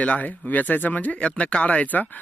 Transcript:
आहे. वेचायचा म्हणजे यातनं काढायचा.